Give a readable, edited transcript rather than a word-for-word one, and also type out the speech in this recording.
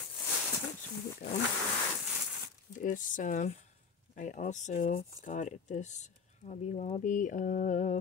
Oops, where'd it go? This, I also got at this Hobby Lobby.